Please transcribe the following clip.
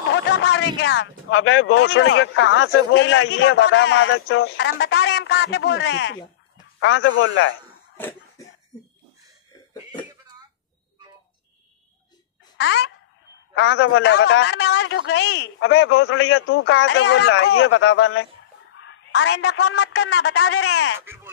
भोसड़ा फाड़ देंगे हम। अबे भोसड़ी के कहाँ से बोल रहा है ये बता मादरचोद। और हम बता रहे हैं हम कहाँ से बोल रहे हैं। कहाँ से बोल रहा है? हैं? कहाँ से बोल रहा है बता। में आवाज ढुक गई। अबे भोसड़ी के तू कहाँ से बोल रहा है ये बता पहले। और आइंदा फोन मत करना, बता दे रहे हैं।